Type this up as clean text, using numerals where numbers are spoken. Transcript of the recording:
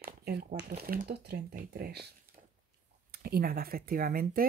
El 433. Y nada, efectivamente.